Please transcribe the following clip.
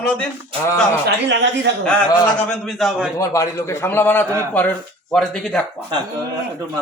দিন। হ্যাঁ। গাড়ি লাগাতেই থাকো। হ্যাঁ, একটা লাগাবেন, তুমি যাও ভাই। তোমার বাড়ির লোকে সামলাবা না, তুমি পরের দিকে দেখবা। হ্যাঁ, একটু।